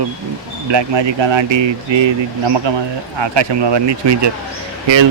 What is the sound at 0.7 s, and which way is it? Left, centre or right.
Speech, right.